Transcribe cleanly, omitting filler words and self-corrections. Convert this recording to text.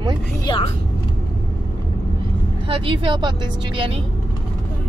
Yeah. How do you feel about this, Juliani?